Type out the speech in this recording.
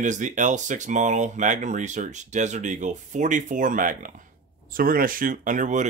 It is the L6 model Magnum Research Desert Eagle 44 Magnum. So we're going to shoot Underwood.